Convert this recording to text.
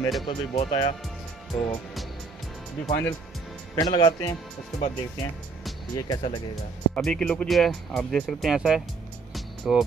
मेरे ऊपर भी बहुत आया। तो अभी फाइनल पेंट लगाते हैं, उसके बाद देखते हैं ये कैसा लगेगा। अभी की लुक जो है आप देख सकते हैं ऐसा है। तो।